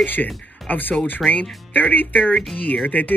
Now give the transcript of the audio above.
Of Soul Train, 33rd year that